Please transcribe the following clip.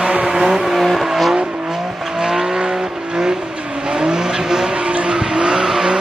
(no speech)